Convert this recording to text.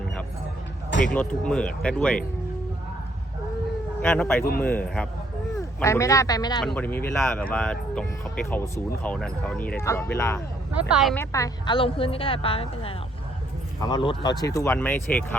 ครับ เช็ครถทุกมื้อแต่ด้วย งานเข้าไปทุกมื้อครับ ไปไม่ได้ไปไม่ได้ มันบ่ได้มีเวลาแบบว่าตรงเขาไปเข้าศูนย์เขานั่นเขานี่ได้ตลอดเวลา ไม่ไปไม่ไปเอาลงพื้นนี่ก็ได้ป้าไม่เป็นไรหรอก ถามว่ารถเราเช็คทุกวันไหมเช็คครับ